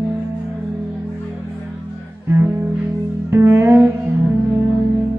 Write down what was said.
(no speech)